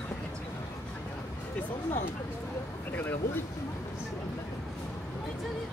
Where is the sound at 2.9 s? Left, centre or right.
Left.